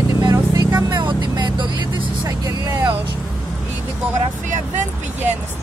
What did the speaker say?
Ενημερωθήκαμε ότι με εντολή της εισαγγελέως η δικογραφία δεν πηγαίνει.